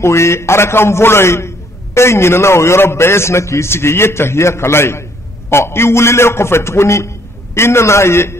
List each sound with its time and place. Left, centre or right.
0.0 s a man's voice: left